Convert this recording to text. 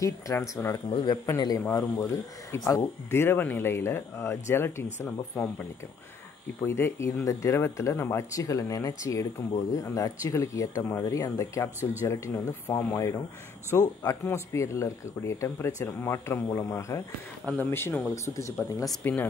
Heat transfer நடக்கும்போது வெப்பநிலை மாறும்போது இப்போது திரவ நிலையில் ஜெலட்டின்ஸை நம்ம ஃபார்ம் பண்ணிக்கிறோம். இப்போ இந்த திரவத்தில் நம்ம அச்சுகளை நினச்சி எடுக்கும்போது அந்த அச்சுகளுக்கு ஏற்ற மாதிரி அந்த கேப்சூல் ஜெலட்டின் வந்து ஃபார்ம் ஆகிடும். ஸோ அட்மாஸ்பியரில் இருக்கக்கூடிய டெம்பரேச்சர் மாற்றம் மூலமாக அந்த மிஷின் உங்களுக்கு சுற்றிச்சு பார்த்தீங்களா, ஸ்பின்.